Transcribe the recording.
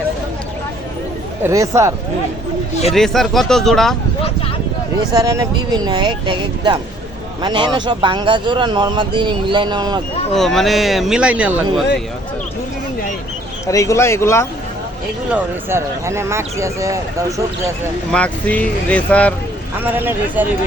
Racer, racer কত জোড়া? Racer এনে বিভিন্ন এক এক দাম, মানে এনে সব ভাঙ্গা জোড়া নর্মাল দিয়ে মিলাই নেওয়া লাগবে। ও, মানে মিলাই নেওয়ার লাগবে আর কি। আচ্ছা, আর এগুলা এগুলা? এগুলো রেসার, এখানে মাক্সি আছে, তারপর সবজি আছে। মাক্সি রেসার। আমার এখানে রেসারই।